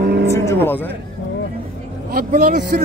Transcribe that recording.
Uchinchi bolasi. Bularni.